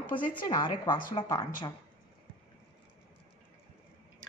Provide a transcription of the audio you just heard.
Posizionare qua sulla pancia.